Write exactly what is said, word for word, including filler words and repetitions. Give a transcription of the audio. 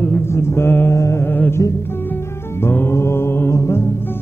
Magic moments.